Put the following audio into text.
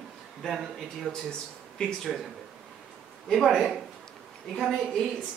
দেন এটি হচ্ছে ফিক্সড হয়ে যাবে। এবারে এখানে এই